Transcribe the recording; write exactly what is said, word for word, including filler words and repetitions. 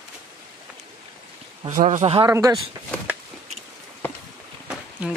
Rasa-rasa haram guys.